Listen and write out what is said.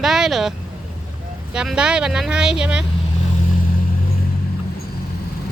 ได้เหรอ จำได้วันนั้นให้ใช่ไหม?